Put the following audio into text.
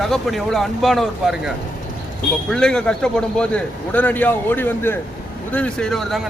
தகப்பன் எவ்வளோ அன்பானவர் பாருங்க. நம்ம பிள்ளைங்க கஷ்டப்படும் போது உடனடியாக ஓடி வந்து உதவி செய்கிறவர் தாங்க.